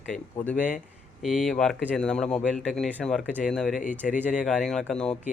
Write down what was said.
പൊതുവേ ഈ വർക്ക് ചെയ്യുന്ന നമ്മുടെ mobile technician work ചെയ്യുന്നവർ ഈ ചെറിയ ചെറിയ കാര്യങ്ങളൊക്കെ നോക്കി.